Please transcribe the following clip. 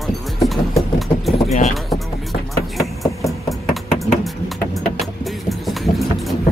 นี่ฮะ